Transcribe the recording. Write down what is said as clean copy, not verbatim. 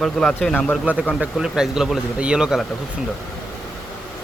নাম্বারগুলো আছে, ওই নাম্বারগুলোতে কন্ট্যাক্ট করলে প্রাইসগুলো বলে দেবে। এটা ইয়েলো কালারটা খুব সুন্দর।